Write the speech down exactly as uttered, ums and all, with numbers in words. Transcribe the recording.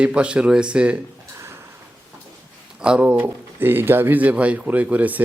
এই পাশে রয়েছে আরও এই গাভী যে ভাই ক্রয় করেছে।